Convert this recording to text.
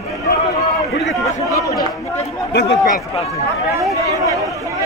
बस बस प्यार से।